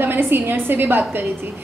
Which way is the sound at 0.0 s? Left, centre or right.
Right.